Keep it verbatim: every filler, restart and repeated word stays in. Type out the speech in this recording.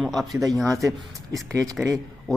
आप सीधा यहाँ से स्क्रैच करें और।